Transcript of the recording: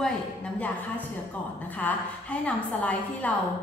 น้ำยาฆ่าเชื้อก่อนนะคะ ให้นำสไลด์ที่เรา